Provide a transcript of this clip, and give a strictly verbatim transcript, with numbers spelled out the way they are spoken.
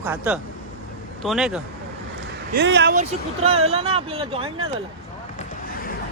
खात तो नाही का? हे यावर्षी कुत्रा आला ना आपल्याला, जॉईन नाही झाला.